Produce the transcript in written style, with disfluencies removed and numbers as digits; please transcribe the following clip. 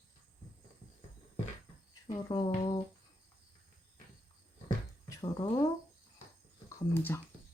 초록, 초록, 검정.